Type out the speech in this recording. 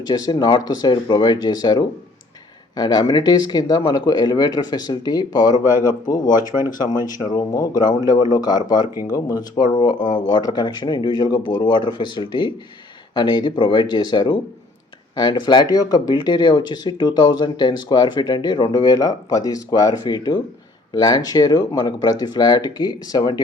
వచ్చేసి north side provide చేశారు. And amenities కింద మనకు elevator facility, power backup, వాచ్మెన్కి సంబంధించిన రూము, గ్రౌండ్ లెవెల్లో car parking, municipal water connection, ఇండివిజువల్గా bore water facility అనేది ప్రొవైడ్ చేశారు. అండ్ ఫ్లాట్ యొక్క బిల్ట్ ఏరియా వచ్చేసి 2010 స్క్వేర్ ఫీట్ అండి, 2010 square feet. Land share మనకు ప్రతి ఫ్లాట్కి 70.